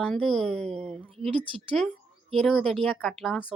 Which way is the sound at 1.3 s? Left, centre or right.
Right.